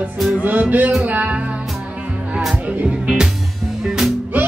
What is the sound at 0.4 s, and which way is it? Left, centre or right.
Music, right.